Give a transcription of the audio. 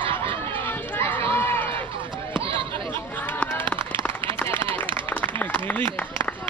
Nice at bat. Hey, Kaylee.